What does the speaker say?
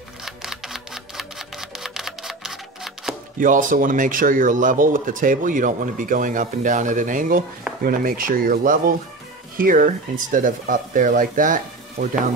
You also want to make sure you're level with the table. You don't want to be going up and down at an angle. You want to make sure you're level here instead of up there like that or down.